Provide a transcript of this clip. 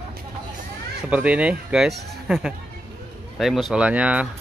Seperti ini guys. Tapi musolanya